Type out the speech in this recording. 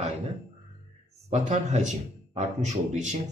Aynı. Batan hacim artmış olduğu için.